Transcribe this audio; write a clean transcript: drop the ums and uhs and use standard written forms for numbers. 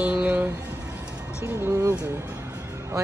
Que lindo.